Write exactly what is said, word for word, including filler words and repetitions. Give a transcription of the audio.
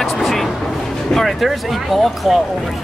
Next machine. All right, there's a ball claw over here.